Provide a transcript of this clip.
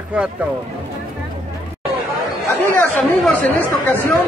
Guanajuato. Amigas, amigos, en esta ocasión